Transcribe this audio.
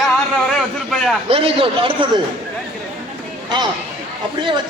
6:30 வரை வச்சிருப்பையா. Very good. அடுத்தது அப்படியே.